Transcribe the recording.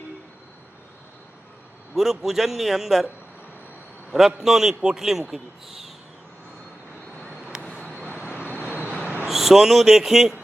ગુરુ પૂજનની અંદર રત્નોની પોટલી મૂકી દીધી. સોનું દેખી.